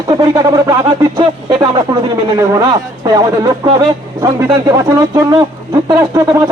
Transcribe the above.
পরিকাঠামোর উপর আঘাত দিচ্ছে, এটা আমরা কোনোদিন মেনে নেব না। তাই আমাদের লক্ষ্য হবে সংবিধানকে বাঁচানোর জন্য, যুক্তরাষ্ট্রকে বাঁচানোর।